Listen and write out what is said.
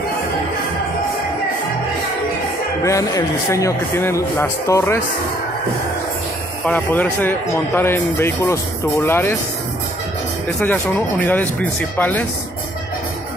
Vean el diseño que tienen las torres para poderse montar en vehículos tubulares. Estas ya son unidades principales.